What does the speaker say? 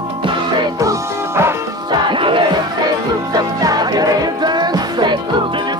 Say oops upside your head. Say oops upside your head. Say oops.